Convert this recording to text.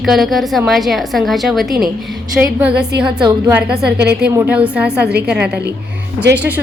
कलकर समाज या संघाच्या वतीने शहीद भगतसिंह चौक, द्वारका सर्कल येथे मोठ्या उत्साहात साजरी करण्यात आली. ज्येष्ठ.